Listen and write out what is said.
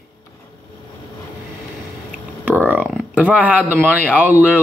Bro, if I had the money, I would literally